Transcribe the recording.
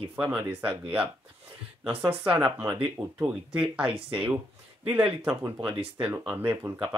Ki vrèman dezagreyab. Nan sans sa, n ap mande otorite ayisyen yo, li lè li tan pou n pran desten nou an men pou n kapab.